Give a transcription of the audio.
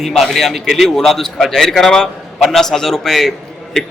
ही मागणी आम्ही केली. ओला दुष्काळ जाहीर करावा, 50,000 रुपये.